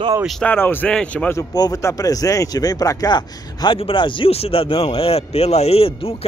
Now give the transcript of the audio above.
Sol estar ausente, mas o povo está presente. Vem pra cá. Rádio Brasil Cidadão, é pela educação.